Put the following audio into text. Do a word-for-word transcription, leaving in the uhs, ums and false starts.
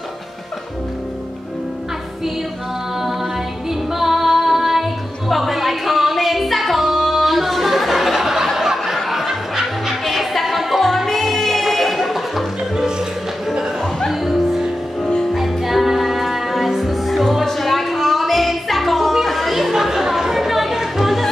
I feel I'm in my glory. But will I come in second? Is second for me? And that's the story. But should I come in second? We're not.